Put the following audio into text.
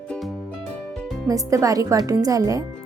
मस्त बारीक वाटून झालं आहे.